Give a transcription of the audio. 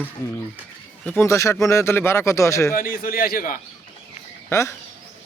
50-60 মনে তাহলে ভাড়া কত আসে? হ্যাঁ।